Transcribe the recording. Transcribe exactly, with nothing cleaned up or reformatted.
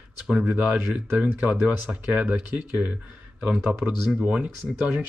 Disponibilidade, tá vendo que ela deu essa queda aqui, que ela não está produzindo Onix, então a gente